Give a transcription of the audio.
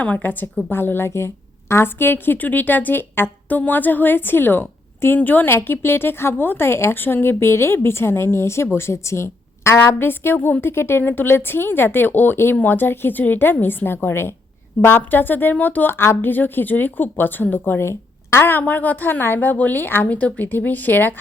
আমার কাছে খুব ভালো লাগে। আজকের খিচুড়িটা যে এত মজা হয়েছিল, তিনজন একই প্লেটে খাবো, তাই একসঙ্গে বেড়ে বিছানায় নিয়ে এসে বসেছি। আর আবরিজকেও ঘুম থেকে টেনে তুলেছি যাতে ও এই মজার খিচুড়িটা মিস না করে। বাপ চাচাদের মতো আবরিজও খিচুড়ি খুব পছন্দ করে। আর আমার কথা নাইবা বলি, আমি তো পৃথিবীর সেরা।